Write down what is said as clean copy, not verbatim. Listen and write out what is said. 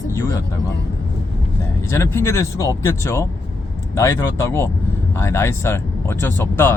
이유였다고 합니다. 네, 이제는 핑계 댈 수가 없겠죠. 나이 들었다고 아, 나이살 어쩔 수 없다.